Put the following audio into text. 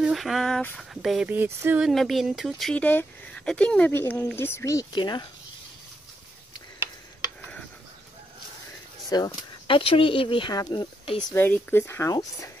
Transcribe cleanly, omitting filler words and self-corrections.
Will have baby soon, maybe in 2-3 days. I think maybe in this week. So actually, if we have is very good house.